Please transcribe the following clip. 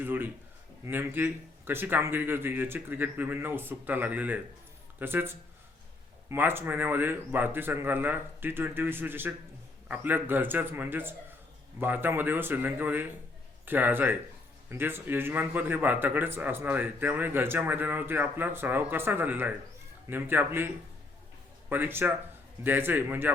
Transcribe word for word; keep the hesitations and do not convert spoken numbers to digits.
जोडी नेमकी कशी कामगिरी करते याची क्रिकेटप्रेमींना उत्सुकता लागलेली आहे. तसेच मार्च महिन्यामध्ये भारतीय संघाला टी ट्वेंटी विश्वचषक आपल्या घरच्याच म्हणजेच भारतामध्ये व श्रीलंकेमध्ये खेळायचा आहे. म्हणजेच यजमानपद हे भारताकडेच असणार आहे. त्यामुळे घरच्या मैदानावरती आपला सराव कसा झालेला आहे, नेमकी आपली परीक्षा द्यायचं आहे म्हणजे.